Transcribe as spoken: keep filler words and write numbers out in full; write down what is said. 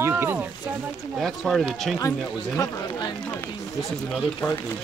You get in there. That's part of the chinking that was in it. This is another part.